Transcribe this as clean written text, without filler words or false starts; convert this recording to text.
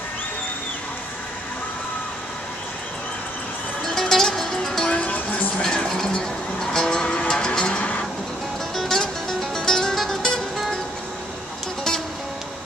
I love this man.